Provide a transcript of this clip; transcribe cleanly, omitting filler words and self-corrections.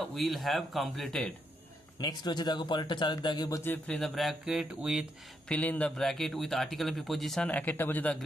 Will have completed. Next রয়েছে দেখো পরেরটা, চারের দাগে বলছে fill in the bracket with article preposition. একেরটা বলছে দ্য